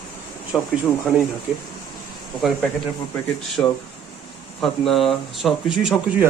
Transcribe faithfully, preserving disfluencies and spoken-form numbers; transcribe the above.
সব কিছু ওখানেই থাকে। ওখানে প্যাকেটের পর প্যাকেট সব ফাতনা সব কিছুই সব কিছুই।